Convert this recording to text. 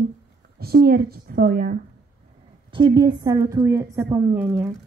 Śmierć twoja. Ciebie salutuje zapomnienie.